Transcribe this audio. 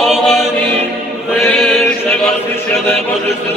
Аминь. Вышняго освященное Божественное.